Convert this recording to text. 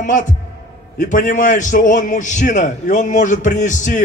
И понимает, что он мужчина, и он может принести.